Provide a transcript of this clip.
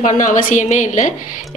பண்ண அவசியமே இல்லை.